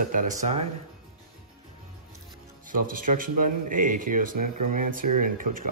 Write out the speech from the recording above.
Set that aside. Self-destruction button. Hey, Chaos Necromancer and Coach.